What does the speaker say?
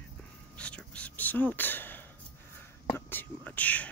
Start with some salt. Not too much.